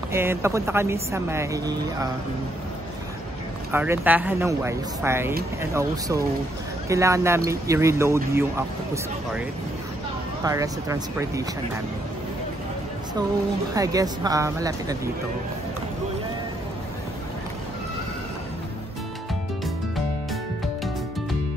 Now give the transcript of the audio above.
And papunta kami sa may rentahan ng wifi, and also kailangan namin i-reload yung Octopus card para sa transportation namin. So, I guess malapit na dito.